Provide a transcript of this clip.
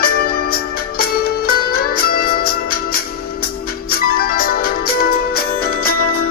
(no speech)